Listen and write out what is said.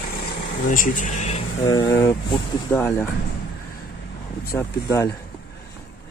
Значить, по педалях. Оця педаль.